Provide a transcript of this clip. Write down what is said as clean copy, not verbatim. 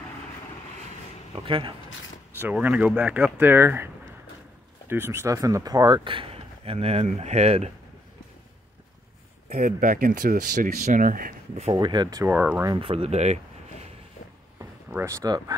Okay, so we're gonna go back up there, do some stuff in the park, and then head back into the city center before we head to our room for the day. Rest up.